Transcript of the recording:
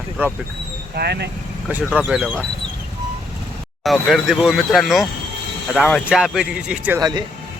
Traffic. काय नाही. कशी ट्रॉफी आलं बा, गर्दी बघू मित्रांनो. आता आम्हाला चहा प्यायची इच्छा झाली.